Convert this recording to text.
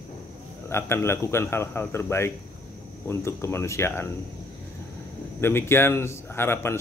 Akan dilakukan hal-hal terbaik untuk kemanusiaan. Demikian harapan.